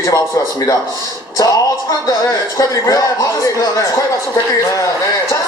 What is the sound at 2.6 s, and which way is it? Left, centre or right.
Speech, left.